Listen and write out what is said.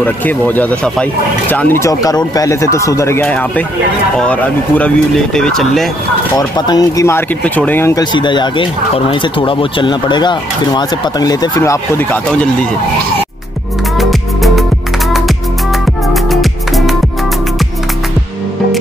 रखी है बहुत ज़्यादा सफाई। चांदनी चौक का रोड पहले से तो सुधर गया है यहाँ पे, और अभी पूरा व्यू लेते हुए चल रहे हैं। और पतंग की मार्केट पे छोड़ेंगे अंकल सीधा जाके, और वहीं से थोड़ा बहुत चलना पड़ेगा, फिर वहाँ से पतंग लेते, फिर आपको दिखाता हूँ जल्दी से।